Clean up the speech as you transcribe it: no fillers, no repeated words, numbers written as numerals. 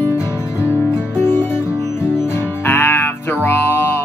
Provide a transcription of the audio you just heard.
After all.